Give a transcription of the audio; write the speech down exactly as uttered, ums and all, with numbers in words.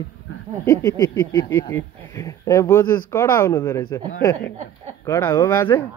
ए बोजू कडा हुनुहुँदो रहेछ। कडा हो बाजे।